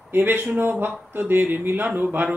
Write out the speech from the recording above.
এবে শুনো ভক্তদের মিলন।